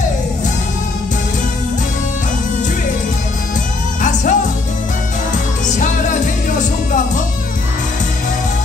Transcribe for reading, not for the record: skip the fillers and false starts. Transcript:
주의 아서 사랑해요 송강호.